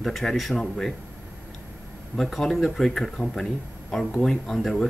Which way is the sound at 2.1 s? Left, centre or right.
Centre.